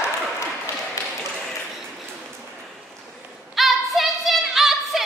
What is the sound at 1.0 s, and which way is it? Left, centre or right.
Tap, left.